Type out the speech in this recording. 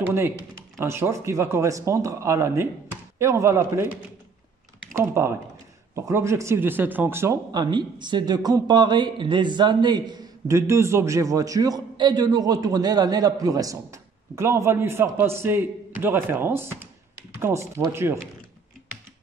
Tourner un short qui va correspondre à l'année et on va l'appeler comparer. Donc l'objectif de cette fonction, ami, c'est de comparer les années de deux objets voitures et de nous retourner l'année la plus récente. Donc là, on va lui faire passer deux références. Const voiture.